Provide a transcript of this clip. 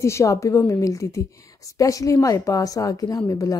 Shop पे वो हमें मिलती थी, स्पेशली हमारे पास आके ना हमें बुला।